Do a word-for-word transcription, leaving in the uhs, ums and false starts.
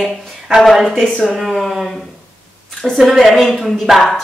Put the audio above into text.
A volte sono, sono veramente un dibattito.